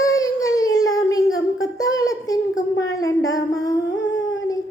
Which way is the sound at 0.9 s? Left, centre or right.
Centre.